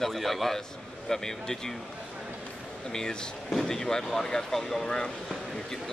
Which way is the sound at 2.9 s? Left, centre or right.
Centre.